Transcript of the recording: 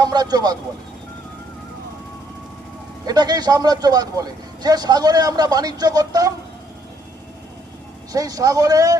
সাম্রাজ্যবাদ বলে, এটাকেই সাম্রাজ্যবাদ বলে। যে সাগরে আমরা বাণিজ্য করতাম, সেই সাগরে।